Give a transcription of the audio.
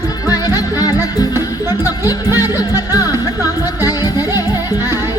ไว้ทั้งกาฬสินธุ์ฝนตกนิดมาถึงบ้านนอกมันมองหัวใจเธอได้อาย